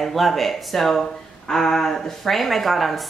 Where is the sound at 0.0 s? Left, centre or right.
Centre.